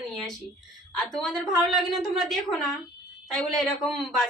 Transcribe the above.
নিয়ে আসি। আর তোমাদের ভালো লাগে না, তোমরা দেখো না, তাই বলে এরকম বাজে।